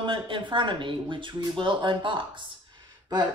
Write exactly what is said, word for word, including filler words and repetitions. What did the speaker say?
In front of me, which we will unbox. But